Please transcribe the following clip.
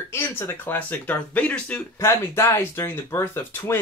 Into the classic Darth Vader suit. Padme dies during the birth of twins.